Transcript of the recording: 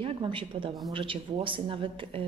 Jak Wam się podoba? Możecie włosy nawet